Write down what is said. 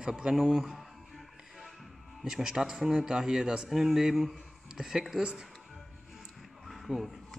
Verbrennung nicht mehr stattfindet, da hier das Innenleben defekt ist. Gut.